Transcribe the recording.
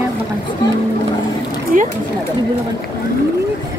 Makasih. Iya. 1008 kali.